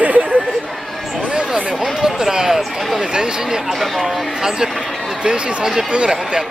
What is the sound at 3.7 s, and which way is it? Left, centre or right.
Speech, centre.